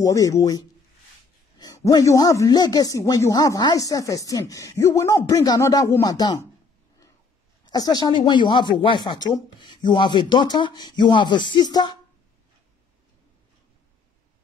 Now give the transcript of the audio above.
When you have legacy, when you have high self-esteem, you will not bring another woman down. Especially when you have a wife at home, you have a daughter, you have a sister.